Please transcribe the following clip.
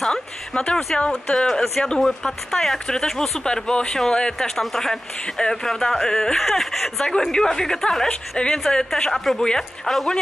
Mateusz zjadł pad thaia, który też był super, bo się też tam trochę, prawda, zagłębiła w jego talerz, więc też aprobuję. Ale ogólnie.